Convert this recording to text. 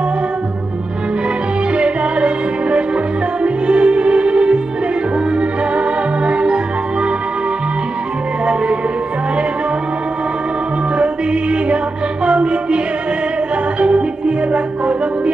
Quedaron sin respuesta mis preguntas. Quisiera regresar en otro día a mi tierra colombiana.